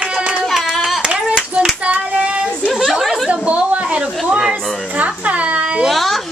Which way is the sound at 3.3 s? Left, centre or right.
Right.